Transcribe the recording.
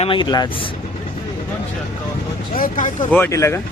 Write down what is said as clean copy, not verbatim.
काय मागितलं आज गुवाहाटीला का?